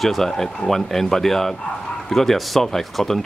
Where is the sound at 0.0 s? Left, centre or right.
Centre.